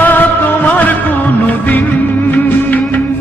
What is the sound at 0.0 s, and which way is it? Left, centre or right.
Music, left.